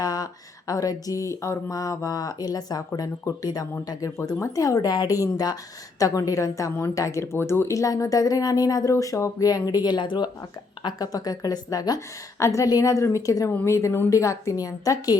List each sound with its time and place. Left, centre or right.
0.0 s a sound: left
0.7 s speech: left
4.4 s speech: left
10.8 s speech: left
11.9 s a woman's voice: left